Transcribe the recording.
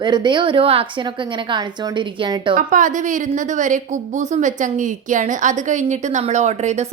വെറുതെ ഓരോ ആക്ഷനൊക്കെ ഇങ്ങനെ കാണിച്ചുകൊണ്ടിരിക്കുകയാണ് കേട്ടോ. അപ്പോൾ അത് വരുന്നത് വരെ കുബൂസും വെച്ചങ്ങ് ഇരിക്കുകയാണ്. അത് കഴിഞ്ഞിട്ട് നമ്മൾ ഓർഡർ ചെയ്ത